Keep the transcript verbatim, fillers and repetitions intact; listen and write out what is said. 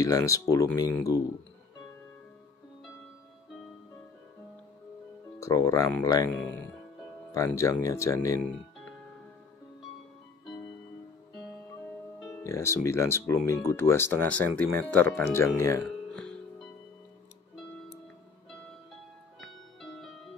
Sembilan sepuluh minggu. Crown length panjangnya janin ya sembilan sepuluh minggu dua setengah sentimeter panjangnya.